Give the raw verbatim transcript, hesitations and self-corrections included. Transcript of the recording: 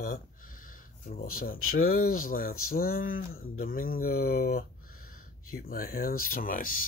Anibal Sanchez, Lance Lynn, Domingo, keep my hands to myself.